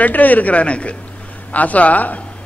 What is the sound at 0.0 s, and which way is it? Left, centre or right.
A man's voice, left.